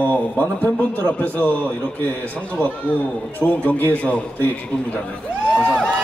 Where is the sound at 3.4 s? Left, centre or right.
Left.